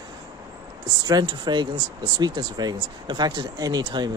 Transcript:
The strength of fragrance, the sweetness of fragrance, in fact at any time.